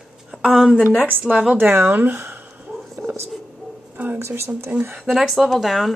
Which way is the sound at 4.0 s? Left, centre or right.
Right.